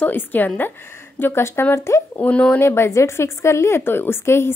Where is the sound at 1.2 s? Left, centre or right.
Left.